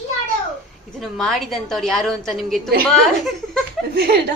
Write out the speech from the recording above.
ಇದನ್ನು ಮಾಡಿದಂಥವ್ರು ಯಾರು ಅಂತ ನಿಮ್ಗೆ ತುಂಬಾ ಬೇಡ.